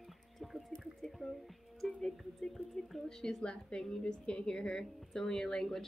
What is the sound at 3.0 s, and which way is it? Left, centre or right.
A woman's voice, left.